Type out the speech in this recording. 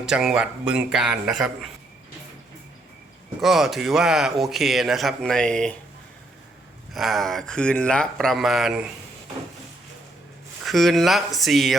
จังหวัดบึงกาฬนะครับ ก็ถือว่าโอเคนะครับใน คืนละประมาณ คืนละ